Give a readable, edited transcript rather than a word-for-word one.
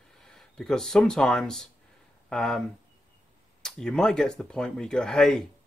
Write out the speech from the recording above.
Because sometimes you might get to the point where you go, hey,